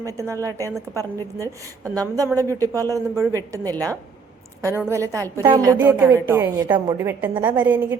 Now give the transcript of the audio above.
മറ്റന്നാളാട്ടെ എന്നൊക്കെ പറഞ്ഞിരുന്ന് ഒന്നാമത് നമ്മുടെ ബ്യൂട്ടി പാർലർ ഒന്നും വെട്ടുന്നില്ല, അതിനോട് വലിയ താല്പര്യം. മുടിയൊക്കെ വെട്ടി കഴിഞ്ഞിട്ടോ, മുടി വെട്ടുന്നിടം വരെ എനിക്ക്.